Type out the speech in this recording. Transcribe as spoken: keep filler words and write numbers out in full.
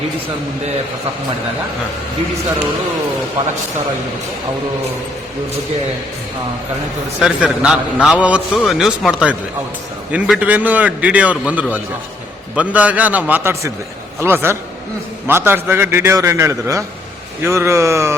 D D sir ಮುಂದೆ ಪ್ರಸ್ತಾಪ ಮಾಡಿದಾಗ D D sir ಅವರು ಪಾಲಾಕ್ಷ ಸರ್ ಆಗಿರ್ಬೇಕು, ಅವರು ಇವ್ರ ಬಗ್ಗೆ ಆ, ಕರುಣೆ ತೋರಿಸಿ. ಸರಿ ಸರಿ, ನಾ- ನಾವು ಅವತ್ತು ನ್ಯೂಸ್ ಮಾಡ್ತಾ ಇದ್ವಿ. ಹೌದು sir. In between D D ಅವ್ರು ಬಂದರು. ಅಲ್ಲಿಗೆ ಬಂದಾಗ ನಾವು ಮಾತಾಡ್ಸಿದ್ವಿ ಅಲ್ವಾ ಸರ್? ಮಾತಾಡ್ಸಿದಾಗ ಡಿ ಡಿ ಅವ್ರು ಏನು ಹೇಳಿದ್ರು, ಇವರು.